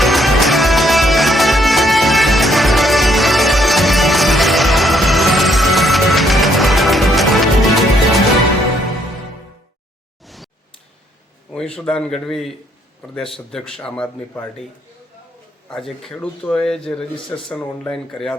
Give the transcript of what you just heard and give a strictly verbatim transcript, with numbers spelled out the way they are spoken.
હું ઈસુદાન ગઢવી, પ્રદેશ અધ્યક્ષ, આમ આદમી પાર્ટી. આજે ખેડૂતોએ જે રજિસ્ટ્રેશન ઓનલાઈન કર્યા.